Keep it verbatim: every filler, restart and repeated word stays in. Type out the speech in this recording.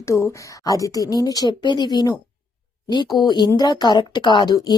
అదితి, నేను చెప్పేది విను, నీకు ఇంద్ర కరెక్ట్ కాదు.